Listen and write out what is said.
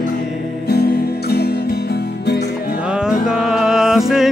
Laga.